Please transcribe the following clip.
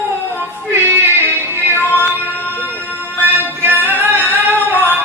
فيه والنهار.